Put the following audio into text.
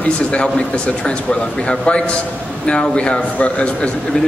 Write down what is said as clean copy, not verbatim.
Pieces that help make this a transport lounge. We have bikes now, we have, as